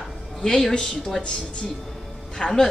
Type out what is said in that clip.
也有许多奇迹。谈论。